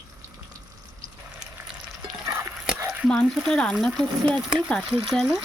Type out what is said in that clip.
মাংসটা রান্না করছি আজকে কাঠের জালে।